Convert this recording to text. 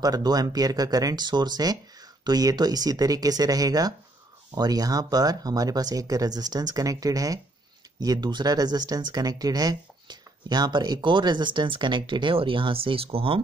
पर 2 एम्पियर का current source है तो ये तो इसी तरीके से रहेगा। और यहाँ पर हमारे पास एक रेजिस्टेंस कनेक्टेड है, ये दूसरा रेजिस्टेंस कनेक्टेड है, यहाँ पर एक और रेजिस्टेंस कनेक्टेड है और यहाँ से इसको हम